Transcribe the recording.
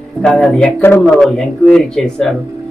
కానీ అది ఎక్కడున్నదో ఎంక్వైరీ చేశాడు.